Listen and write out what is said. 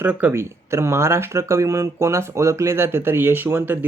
कवी, तर महाराष्ट्र कवी म्हणून कोणास ओळखले जाते? तर यशवंत.